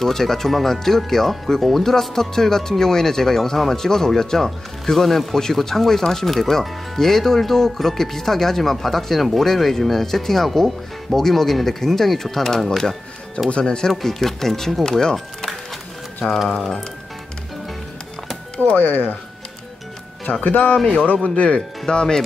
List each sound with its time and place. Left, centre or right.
0.0 s speech: centre
13.5 s speech: left
14.0 s speech: centre
18.8 s speech: left
20.3 s speech: left
21.5 s speech: centre